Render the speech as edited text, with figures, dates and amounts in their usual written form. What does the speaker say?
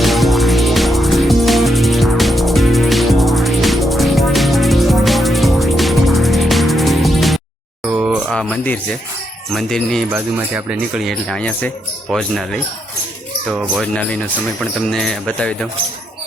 તો આ મંદિર છે. મંદિરની બાજુમાંથી આપણે નીકળીએ એટલે અહીંયા છે ભોજનાલય. તો ભોજનાલયનો સમય પણ તમને બતાવી દઉં.